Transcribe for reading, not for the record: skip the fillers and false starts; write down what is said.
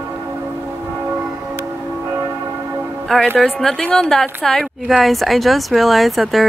All right, there's nothing on that side. You guys, I just realized that there